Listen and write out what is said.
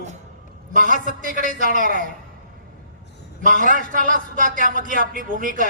महासत्तेकडे जाणार आहे. महाराष्ट्राला सुद्धा त्यामधली आपली भूमिका.